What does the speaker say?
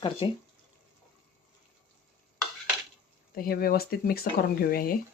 करते. तर हे व्यवस्थित मिक्स करून घेऊया हे.